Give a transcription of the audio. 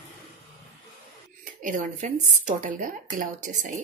ఇదిగోండి ఫ్రెండ్స్, టోటల్గా ఇలా వచ్చేసాయి.